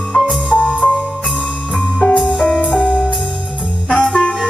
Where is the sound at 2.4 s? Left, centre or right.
Left.